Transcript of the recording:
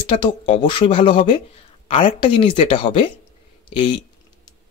তো অবশ্যই ভালো হবে। আর একটা জিনিস যেটা হবে, এই